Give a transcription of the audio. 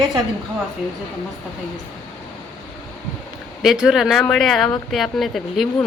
2-4 દી ખવાશે એવું છે તો મસ્ત થઈ જશે. બે જોરા ના મળે આ વખતે આપને તો લીંબુ.